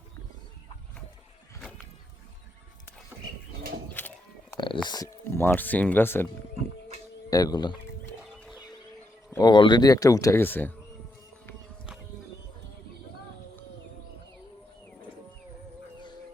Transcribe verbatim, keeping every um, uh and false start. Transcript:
মার সিম গাছের এগুলো ও অলরেডি একটা উঠে গেছে।